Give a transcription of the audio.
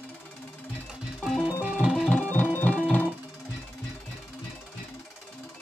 (no speech)